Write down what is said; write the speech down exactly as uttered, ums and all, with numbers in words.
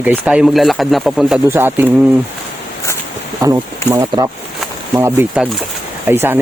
Guys, tayo maglalakad na papunta doon sa ating ano, mga trap, mga bitag. Ay sana.